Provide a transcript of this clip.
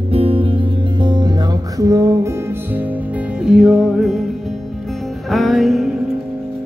Now close your eyes.